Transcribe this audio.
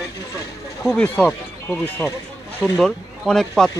খুবই সফট, খুবই সফট, সুন্দর, অনেক পাতলা।